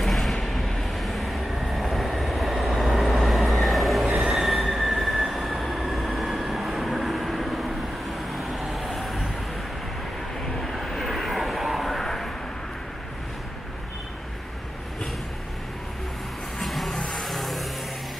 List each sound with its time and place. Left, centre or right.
0.0 s vehicle: centre
4.2 s train wheels squealing: centre
4.6 s train: centre
8.3 s vehicle: centre
10.4 s vehicle: centre
16.5 s vehicle: centre